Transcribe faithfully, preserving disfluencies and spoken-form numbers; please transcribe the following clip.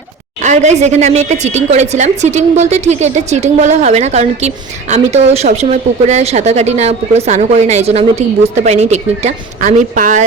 আর guys, এখানে আমি একটা চিটিং করেছিলাম। চিটিং বলতে ঠিক এটা চিটিং বলা হবে না, কারণ কি আমি তো সবসময় পুকুরে সাঁতার কাটি না, পুকুরে স্নানও করি না, এই জন্য আমি ঠিক বুঝতে পারিনি টেকনিকটা। আমি পা।